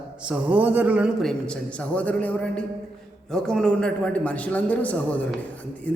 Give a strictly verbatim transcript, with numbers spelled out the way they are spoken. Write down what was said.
సహోదరులను ప్రేమించండి. సహోదరులు ఎవరండి? లోకంలో ఉన్నటువంటి మనుషులందరూ సహోదరులే.